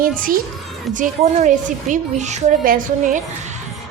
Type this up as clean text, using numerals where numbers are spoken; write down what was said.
নিয়েছি। যে কোনো রেসিপি, বিশেষ করে বেসনের।